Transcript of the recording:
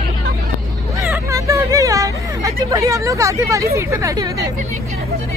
तो हो गया यार। अच्छी बड़ी हम लोग आगे वाली सीट पे बैठे हुए थे।